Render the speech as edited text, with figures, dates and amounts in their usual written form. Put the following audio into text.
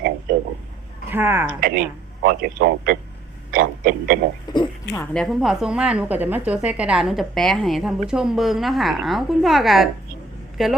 ใจบุญ ค่ะ อันนี้พ่อจะส่งไปกลางเต็มไปเลย ค่ะ เดี๋ยวคุณพ่อส่งมาหนูก็จะมาจดใส่กระดาษหนูจะแปะให้ท่านผู้ชมเบิ่งเนาะค่ะ เอาคุณพ่อก็